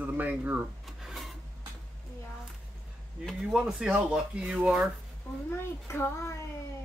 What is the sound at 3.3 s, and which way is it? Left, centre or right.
Speech, centre.